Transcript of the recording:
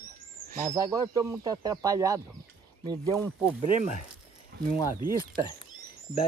Mas agora estou muito atrapalhado. Me deu um problema numa vista.